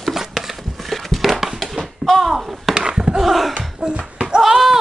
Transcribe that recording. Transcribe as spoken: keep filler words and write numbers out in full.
Oh! Oh!